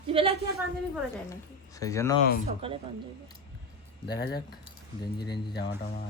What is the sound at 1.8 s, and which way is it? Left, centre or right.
Speech, centre.